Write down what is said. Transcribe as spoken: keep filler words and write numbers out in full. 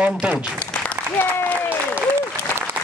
On stage. Yay!